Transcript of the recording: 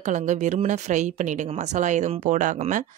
கிழங்கு வெறுமனே ஃப்ரை பண்ணிவிடுங்க, மசாலா எதுவும் போடாமல்.